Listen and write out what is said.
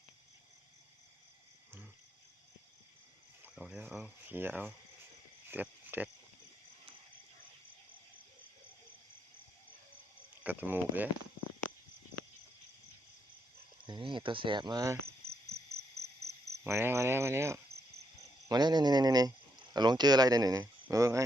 เอาแล้ว เอา เขี่ยเอา เจ็บ เจ็บ กัดจมูกเด้ นี่ตัวแสบมา มาแล้ว มาแล้ว มาแล้ว มาแล้ว นี่ นี่ นี่ นี่ อาหลงเจออะไรเนี่ย นี่ มาเบิ่งไอ้